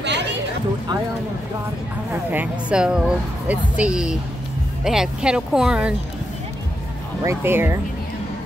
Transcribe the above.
Okay, so let's see. They have kettle corn right there.